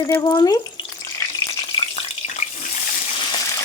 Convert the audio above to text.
দেবো আমি।